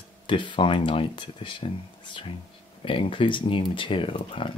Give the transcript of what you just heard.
Definite edition. Strange. It includes new material apparently.